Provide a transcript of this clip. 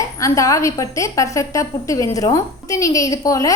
அந்த ஆவி பட்டு பர்ஃபெக்டாக புட்டு வெந்துடும். புட்டு நீங்கள் இது போல்.